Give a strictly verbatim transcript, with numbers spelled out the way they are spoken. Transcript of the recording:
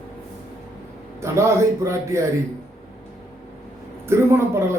தடாகை பிராட்டியாரின் திருமண படல.